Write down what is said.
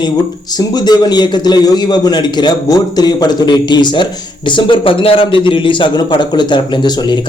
சிம்பு தேவன் இயக்கத்தில் யோகி பாபு நடிக்கிற போட் திரைப்படத்துடைய டீசர் டிசம்பர் 16ஆம் தேதி ரிலீஸ் ஆகணும் படக்குழு தரப்புலேருந்து சொல்லியிருக்காங்க.